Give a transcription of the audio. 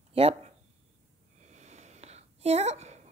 Yep. Yeah.